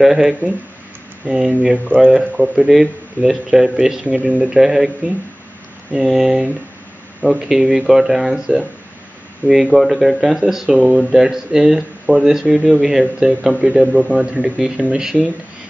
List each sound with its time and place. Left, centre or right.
0.0 s speech: centre
4.0 s speech: centre
4.4 s speech: centre